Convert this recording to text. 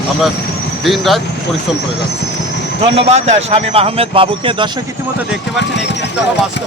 আমরা দিন রাত পরিশ্রম করে যাচ্ছি। ধন্যবাদ শামীম আহমেদ বাবুকে। দর্শক, ইতিমধ্যে দেখতে পাচ্ছেন 31 দফা।